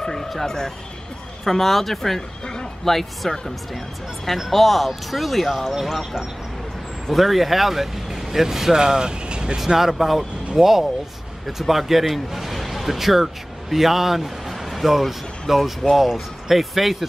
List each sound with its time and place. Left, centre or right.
0.0 s a sound: centre
0.5 s speech: centre
1.4 s speech: centre
2.4 s a sound: left
2.8 s speech: centre
7.1 s speech: centre; by 9.6 s right
9.8 s speech: centre